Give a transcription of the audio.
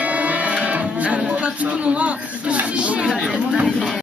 がつくのは。